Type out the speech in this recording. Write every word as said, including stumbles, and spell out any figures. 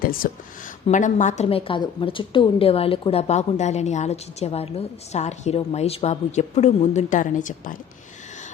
తెలుసు. మనం మాత్రమే కాదు, మన చుట్టూ ఉండే వాళ్ళు కూడా బాగుండాలని ఆలోచించే వారిలో స్టార్ హీరో మహేష్ బాబు ఎప్పుడూ ముందుంటారనే చెప్పాలి.